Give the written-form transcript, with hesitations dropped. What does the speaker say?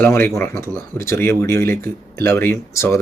അസ്സലാമു അലൈക്കും വറഹ്മത്തുള്ളാഹി. ഒരു ചെറിയ വീഡിയോയിലേക്ക് എല്ലാവരെയും സ്വാഗതം.